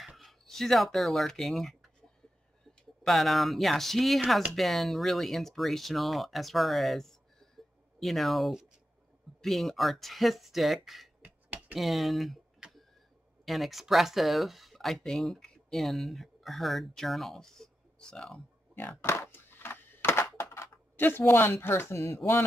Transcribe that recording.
She's out there lurking. But yeah, she has been really inspirational as far as, you know, being artistic in and expressive, I think, in her journals. So, yeah. Just one person, one